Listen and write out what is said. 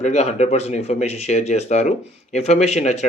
100% information share చేస్తారు. Information నచ్చిన.